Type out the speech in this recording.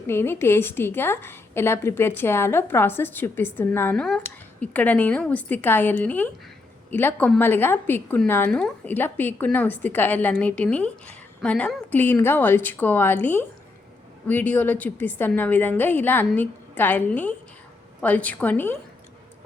నేను టేస్టీగా ఎలా ప్రిపేర్ చేయాలో ప్రాసెస్ చూపిస్తున్నాను. ఇక్కడ నేను ఉస్తికాయల్ని ఇలా కొమ్మలుగా పీక్కున్నాను. ఇలా పీక్కున్న ఉస్తికాయలన్నిటినీ మనం క్లీన్గా వలుచుకోవాలి. వీడియోలో చూపిస్తున్న విధంగా ఇలా అన్ని కాయల్ని వలుచుకొని.